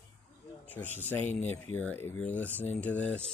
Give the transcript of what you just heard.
Church of Satan, if you're listening to this.